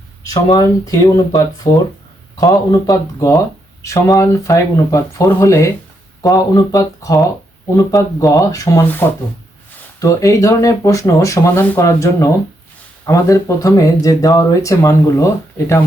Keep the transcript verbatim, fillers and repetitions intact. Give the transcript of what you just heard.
সমান থ্রি অনুপাত ফোর, খ অনুপাত গ সমান ফাইভ অনুপাত ফোর হলে ক অনুপাত খ অনুপাত গ সমান কত? তো এই ধরনের প্রশ্ন সমাধান করার জন্য আমাদের প্রথমে যে দেওয়া রয়েছে মানগুলো, এটা।